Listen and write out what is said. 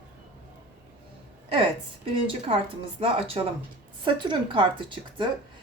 Evet, birinci kartımızla açalım. Satürn kartı çıktı.